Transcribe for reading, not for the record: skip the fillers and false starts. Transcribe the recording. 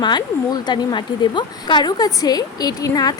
মুলতানি মাটি দেব। কারো কাছে এটি না।